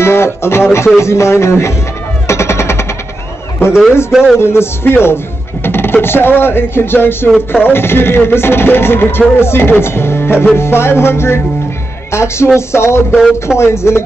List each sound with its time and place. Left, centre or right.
0.0 s speech: left
1.0 s music: left
2.2 s machine gun: left
4.1 s speech: centre
4.4 s speech: left
7.3 s speech: centre
7.7 s speech: left
9.4 s music: left
13.1 s speech: centre
13.6 s music: left